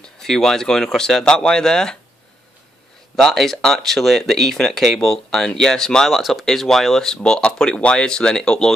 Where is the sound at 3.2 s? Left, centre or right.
Centre.